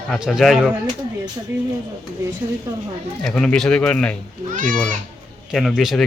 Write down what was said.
আচ্ছা, যাই হোক। হলে তো বিয়ে শাদী হয়ে যেত, বিয়ে শাদী তো আর হয় না। এখনো বিয়ে শাদী করেন নাই? কি বলেন, কেন বিয়ে শাদী?